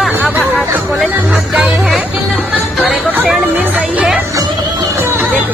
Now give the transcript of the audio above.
अब कॉलेज पहुंच गए हैं और एक फ्रेंड मिल गई है।